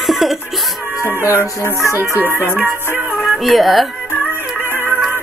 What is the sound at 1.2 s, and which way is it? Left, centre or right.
Music, right.